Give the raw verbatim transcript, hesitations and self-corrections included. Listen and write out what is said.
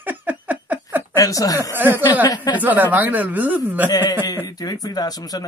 Altså, Jeg tror, der, jeg tror, der er mange, der vil vide den. Øh, det er jo ikke, fordi der er som sådan.